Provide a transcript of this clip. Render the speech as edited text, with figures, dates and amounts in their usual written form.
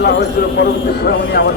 হয়েছিল, পরবর্তী সময় উনি আবার।